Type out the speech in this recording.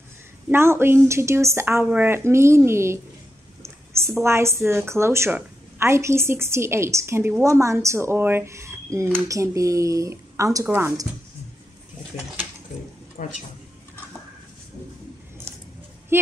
Now we introduce our mini splice closure. IP68 can be wall mount or can be underground. 对，可以挂墙。